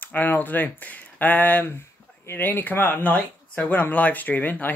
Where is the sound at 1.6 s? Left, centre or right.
Left.